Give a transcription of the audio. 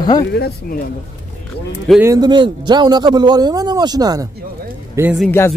Berasizmi buni ham? Yo, endi men ja unaqa bilib olmayman mashinani. Benzin, gaz.